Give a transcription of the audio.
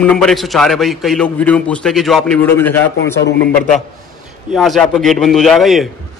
Number 104 है भाई। कई लोग वीडियो में पूछते हैं कि जो आपने वीडियो में दिखाया कौन सा रूम नंबर था। यहाँ से आपका गेट बंद हो जाएगा ये।